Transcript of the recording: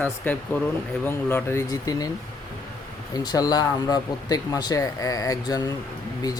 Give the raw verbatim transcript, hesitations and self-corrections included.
Subscribe করুন এবং lottery জিতে নিন। ইনশাল্লাহ আমরা প্রত্যেক মাসে একজন।